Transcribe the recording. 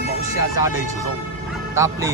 Mẫu xe gia đình sử dụng táp ly.